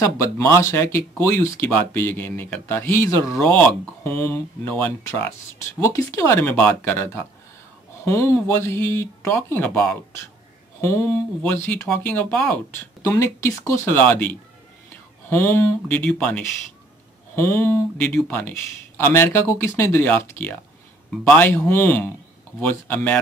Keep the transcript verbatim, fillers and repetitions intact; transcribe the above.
बदमाश है कि कोई उसकी बात पे यकीन नहीं करता। He is a rogue whom no one trust. वो किसके बारे में बात कर रहा था? Whom was he talking about? Whom was he talking about? तुमने किसको सजा दी? Whom did you punish? Whom did you punish? America को किसने दरियाफ्त किया? By whom was America?